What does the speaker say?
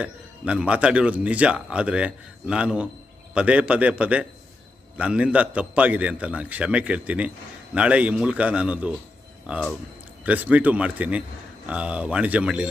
ನಾನು ಮಾತಾಡಿರೋದು ನಿಜ, ಆದರೆ ನಾನು ಪದೇ ಪದೇ ಪದೇ ನನ್ನಿಂದ ತಪ್ಪಾಗಿದೆ ಅಂತ ನಾನು ಕ್ಷಮೆ ಕೇಳ್ತೀನಿ. ನಾಳೆ ಈ ಮೂಲಕ ನಾನೊಂದು ಪ್ರೆಸ್ ಮೀಟು ಮಾಡ್ತೀನಿ ವಾಣಿಜ್ಯ ಮಂಡಳಿ.